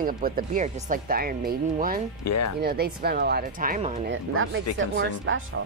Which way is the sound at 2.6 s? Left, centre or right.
Centre.